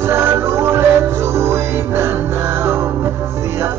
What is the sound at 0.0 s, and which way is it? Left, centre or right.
Music, right.